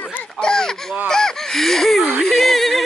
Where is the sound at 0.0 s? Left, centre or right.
Left.